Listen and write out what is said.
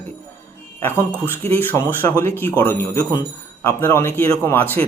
এখন খুশকির এই সমস্যা হলে কি করণীয়? দেখুন, আপনারা অনেকেই এরকম আছেন।